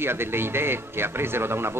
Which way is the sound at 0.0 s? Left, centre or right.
Right.